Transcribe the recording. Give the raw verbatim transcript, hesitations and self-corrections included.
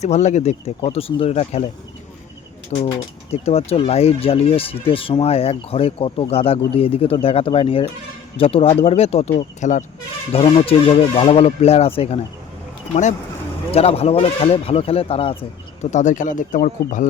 ভালো লাগে দেখতে, কত সুন্দর এরা খেলে। তো দেখতে পাচ্ছ লাইট জ্বালিয়ে শীতের সময় এক ঘরে কত গাদা গুদি, এদিকে তো দেখাতে পারিনি। এর যত রাত বাড়বে তত খেলার ধরনও চেঞ্জ হবে। ভালো ভালো প্লেয়ার আছে এখানে, মানে যারা ভালো ভালো খেলে, ভালো খেলে তারা আছে। তো তাদের খেলা দেখতে আমার খুব ভালো।